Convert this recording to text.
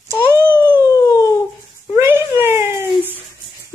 Oh, ravens!